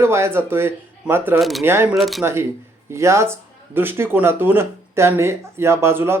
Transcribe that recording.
वाया जातोय, मात्र न्याय मिळत नाही. याच दृष्टिकोनातून त्यांनी या बाजूला.